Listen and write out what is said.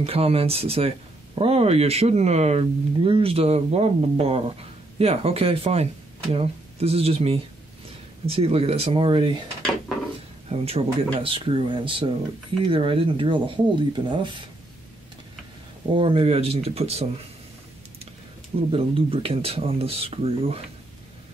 Comments that say, oh, you shouldn't have used a blah, blah, blah. Yeah, okay, fine. You know, this is just me. And see, look at this. I'm already having trouble getting that screw in. So either I didn't drill the hole deep enough, or maybe I just need to put a little bit of lubricant on the screw.